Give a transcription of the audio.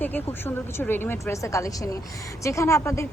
থেকে খুব সুন্দর কিছু রেডিমেড ড্রেসের কালেকশন নিয়ে, যেখানে আপনাদের।